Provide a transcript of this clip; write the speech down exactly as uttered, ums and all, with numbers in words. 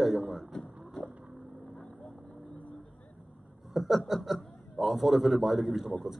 Junge. Oh, vor der Viertelmeile gebe ich nochmal kurz.